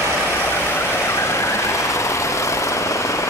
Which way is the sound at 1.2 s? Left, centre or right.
Left.